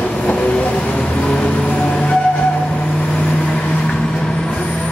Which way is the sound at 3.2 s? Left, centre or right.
Centre.